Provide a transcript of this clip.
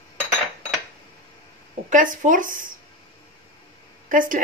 وكاس force، كاس.